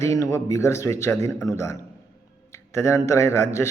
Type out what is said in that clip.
व बिगर स्वेच्छाधीन अनुदान. त्याच्यानंतर आहे राज्य.